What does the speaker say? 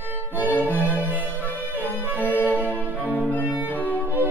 (no speech)